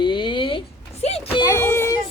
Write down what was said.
8.